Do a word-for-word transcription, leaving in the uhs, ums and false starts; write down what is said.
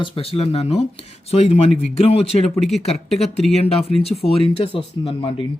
Special అన్నాను. So ఇది మనకి విగ్రహం వచ్చేటప్పటికి కరెక్ట్గా three and half నుంచి ఫోర్ ఇంచెస్ వస్తుంది అనమాట.